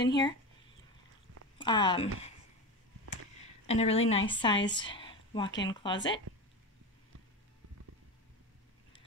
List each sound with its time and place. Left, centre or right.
0.0 s a woman's voice: centre
1.6 s a woman's voice: centre
3.6 s a woman's voice: centre
4.6 s a sound: centre
5.6 s a woman's voice: centre